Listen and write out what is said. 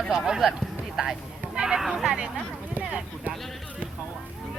สองเขาเพื่อนที่ตาย ไม่ได้ปูซาเล้งนะ